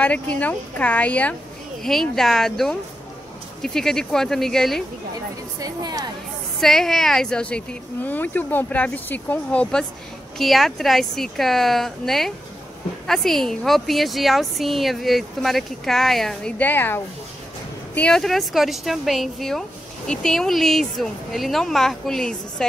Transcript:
Para que não caia, rendado, que fica de quanto, amiga, ele? Ele fica de R$ 6. R$ 6, ó, gente. Muito bom pra vestir com roupas que atrás fica, né? Assim, roupinhas de alcinha, tomara que caia, ideal. Tem outras cores também, viu? E tem o liso, ele não marca o liso, certo?